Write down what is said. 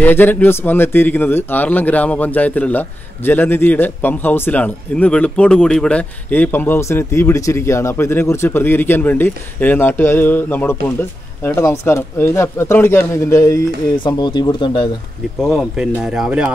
ഏജനറ്റ് news വന്നെത്തിയിരിക്കുന്നത് Aralam ഗ്രാമപഞ്ചായത്തിലുള്ള ജലനിധിയുടെ pump ഹൗസിലാണ്. ഇന്ന് വെളുപ്പോടുകൂടി ഇവിടെ ഈ പമ്പ് ഹൗസിന് തീ പിടിച്ചിരിക്കുകയാണ്. അപ്പോൾ ഇതിനെക്കുറിച്ച് പ്രതികരിക്കാൻ വേണ്ടി നാട്ടുകാർ നമ്മോടൊപ്പം ഉണ്ട്. ഏട്ടാ നമസ്കാരം. ഇത് എത്ര മണിക്കായിരുന്നു ഇതിന്റെ ഈ സംഭവം തീപിടുത്തം ഉണ്ടായത്? ഇതിപ്പോൾ പിന്നെ രാവിലെ.